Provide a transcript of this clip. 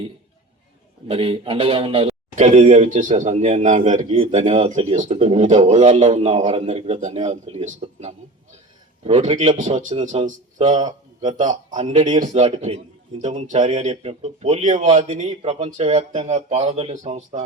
మరి అండగా ఉన్నారు. ముఖ్య అతిథిగా విచ్చేసిన సంజయ్ అన్న గారికి ధన్యవాదాలు తెలియజేసుకుంటూ, వివిధ హోదాల్లో ఉన్న వారందరికీ కూడా ధన్యవాదాలు తెలియజేసుకుంటున్నాము. రోటరీ క్లబ్ స్వచ్ఛంద సంస్థ గత 100 ఇయర్స్ దాటిపోయింది. ఇంతకుముందు చారి గారు చెప్పినప్పుడు పోలియో వ్యాధిని ప్రపంచవ్యాప్తంగా పారదోలే సంస్థ.